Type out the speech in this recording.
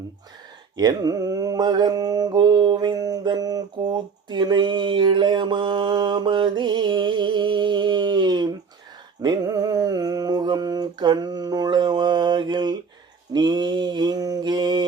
என் மகன் கோவிந்தன் கூத்தினை இளையமாமதி நின் முகம் கண்ணுளவாகில் நீ இங்கே.